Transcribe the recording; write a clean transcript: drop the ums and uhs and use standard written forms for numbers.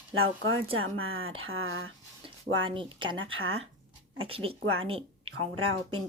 เราก็จะมาทา วานิชกันนะคะ อะคริลิกวานิชของเราเป็น